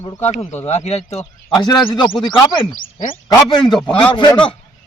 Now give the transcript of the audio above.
કાઠું તો આખી રાત તો. આશરાજી તો પૂરી કાપે ને. હે? કાપે ને તો ભગત છે ને.